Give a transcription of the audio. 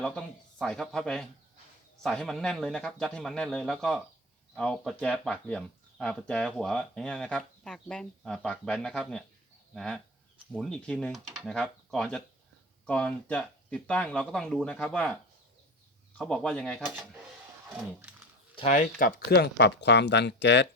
เราต้องใส่ครับเข้าไป ใส่ให้มันแน่นเลยนะครับ ยัดให้มันแน่นเลย แล้วก็เอาประแจปากเหลี่ยมประแจหัวอย่างเงี้ยนะครับ ปากแบน ปากแบนนะครับเนี่ยนะฮะหมุนอีกทีนึงนะครับ ก่อนจะติดตั้งเราก็ต้องดูนะครับว่า เขาบอกว่ายังไงครับ นี่ ใช้กับเครื่องปรับความดันแก๊ส